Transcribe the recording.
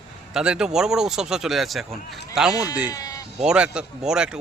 তাদের একটু বড় বড় উৎসব সব চলে যাচ্ছে এখন। তার মধ্যে বড় একটা।